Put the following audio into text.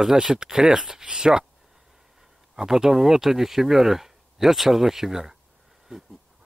Значит, крест, все. А потом вот они химеры. Нет, все равно химеры.